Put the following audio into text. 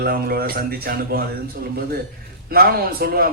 அவங்களோட சந்திச்ச அனுபவம் அது இதுன்னு சொல்லும்போது நானும் ஒன்று சொல்லுவேன்.